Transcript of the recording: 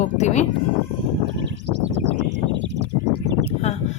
ಹೋಗ್ತೀವಿ. ಹಾಂ.